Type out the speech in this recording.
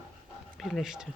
Birleştirdim.